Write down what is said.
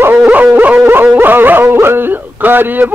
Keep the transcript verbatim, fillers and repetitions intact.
قريب.